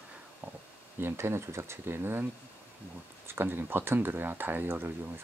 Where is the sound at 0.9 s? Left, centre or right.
Right.